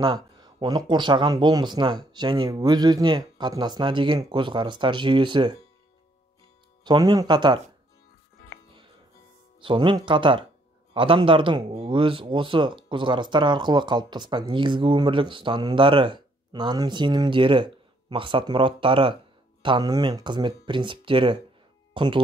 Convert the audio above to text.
оны қоршаған болмысына және өз-өзіне қатынасына деген көзқарастар жүйесі. Сонымен қатар адамдардың өз осы көзқарастар арқылы қалыптасқан негізгі өмірлік ұстанымдары, наным-сенімдері, мақсат-мұраттары, таным мен қызмет принциптері, құндылықтары.